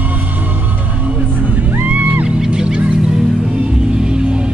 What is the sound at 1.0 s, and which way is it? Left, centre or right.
Music, right.